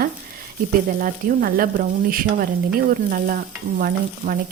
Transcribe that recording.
இப்போ இது எல்லாத்தையும் நல்லா ப்ரௌனிஷாக வரந்தினி ஒரு நல்லா வணக்கி.